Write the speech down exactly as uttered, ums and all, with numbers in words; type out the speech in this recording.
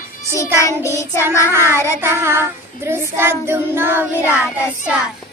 శిఖండీ చ మహారథః ధృష్టద్యుమ్నో విరాటశ్చ.